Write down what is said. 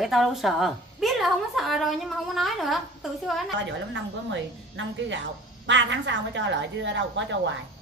Tao đâu sợ. Biết là không có sợ rồi nhưng mà không có nói nữa. Từ xưa đến nay. Cho giỏi lắm, năm có mì, 5 ký gạo, 3 tháng sau mới cho lại chứ ở đâu có cho hoài.